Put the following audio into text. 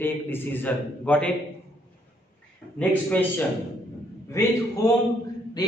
Take decision. Got it? Next question. With whom did